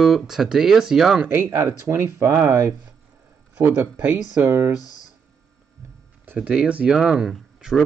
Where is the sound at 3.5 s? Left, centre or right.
Right.